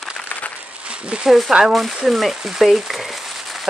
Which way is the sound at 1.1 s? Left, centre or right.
Right.